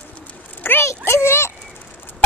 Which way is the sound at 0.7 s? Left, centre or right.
Left.